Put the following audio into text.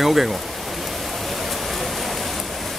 好勁喎！